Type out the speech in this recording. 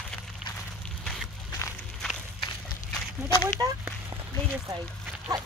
Media vuelta. Leire está ahí.